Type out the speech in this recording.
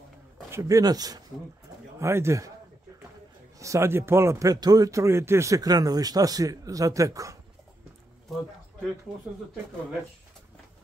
Čebinac, ajde, sad je 4:30 ujutru i ti si krenuo i šta si zatekao? Pa tekao sam zatekao nešto.